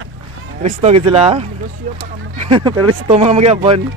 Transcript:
Resto gid sila. Negosyo pa kamo. Pero resto mga magyapon.